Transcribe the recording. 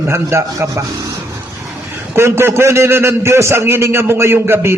Handa ka ba? Kung kukunin na ng Diyos ang hininga mo ngayong gabi,